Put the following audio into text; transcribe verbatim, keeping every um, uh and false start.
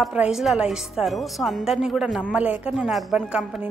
ప్రైజ్లు అలా ఇస్తారు. సో అందరినీ కూడా నమ్మలేక నేను అర్బన్ కంపెనీ.